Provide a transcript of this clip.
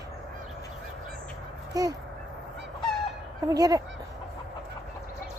Here. Come and get it.